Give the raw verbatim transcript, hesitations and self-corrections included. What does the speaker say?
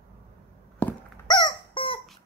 (no speech)